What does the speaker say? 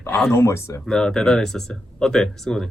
아, 너무 멋있어요. 나 대단했었어요. 어때, 승훈이?